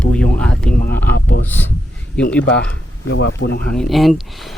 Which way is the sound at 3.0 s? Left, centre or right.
Left.